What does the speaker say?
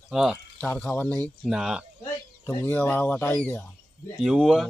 હા. તાર ખાવા નહીં? ના. તો હું એ વાળા વાટા આવી ગયા. એવું હે?